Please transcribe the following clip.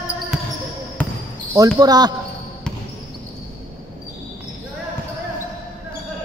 All four ah.